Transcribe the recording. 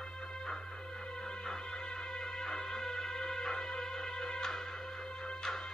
(no speech)